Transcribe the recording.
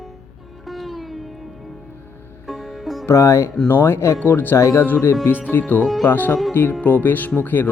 প্রায় 9 একর জায়গা জুড়ে বিস্তৃত প্রাসাদটির প্রবেশ মুখে।